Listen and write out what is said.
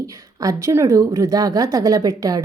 అర్జునుడు వృధాగా తగలబెట్టాడు.